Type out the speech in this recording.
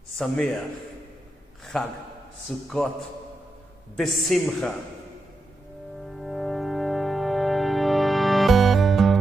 Sameach, Chag Sukkot, Besimcha.